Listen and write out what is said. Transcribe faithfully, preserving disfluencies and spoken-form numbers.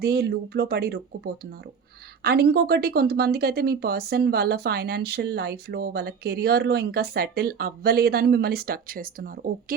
లూప్లో పడి ఇరుక్కుపోతున్నారు. అండ్ ఇంకొకటి, కొంతమందికైతే మీ పర్సన్ వాళ్ళ ఫైనాన్షియల్ లైఫ్లో, వాళ్ళ కెరియర్లో ఇంకా సెటిల్ అవ్వలేదని మిమ్మల్ని స్టక్ చేస్తున్నారు. ఓకే.